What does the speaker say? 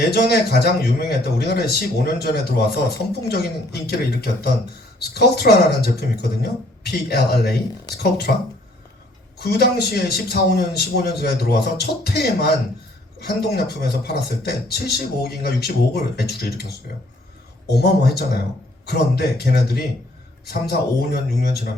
예전에 가장 유명했던 우리나라에 15년 전에 들어와서 선풍적인 인기를 일으켰던 스컬트라라는 제품이 있거든요. PLLA 스컬트라. 그 당시에 14, 5년, 15년 전에 들어와서 첫 해에만 한독약품에서 팔았을 때 75억인가 65억을 매출을 일으켰어요. 어마어마했잖아요. 그런데 걔네들이 3, 4, 5년, 6년 지나면